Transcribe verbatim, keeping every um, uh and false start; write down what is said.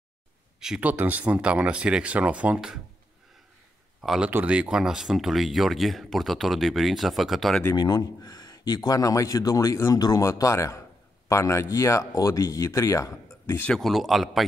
Și tot în Sfânta Mănăstire Xenofont, alături de icoana Sfântului Gheorghe, purtătorul de biruință, făcătoare de minuni, icoana Maicii Domnului Îndrumătoarea, Panagia Odigitria, din secolul al paisprezecelea.